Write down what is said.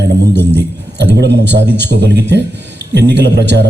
ఆయన ముందుంది. అది కూడా మనం సాధించుకోగలిగితే ఎన్నికల ప్రచారం.